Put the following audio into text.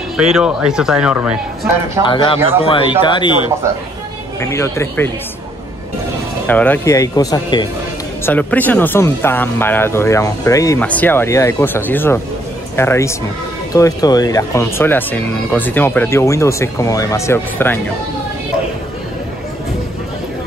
Pero esto está enorme. Acá me pongo a editar y me miro tres pelis. La verdad que hay cosas que... O sea, los precios no son tan baratos, digamos, pero hay demasiada variedad de cosas y eso es rarísimo. Todo esto de las consolas con sistema operativo Windows es como demasiado extraño.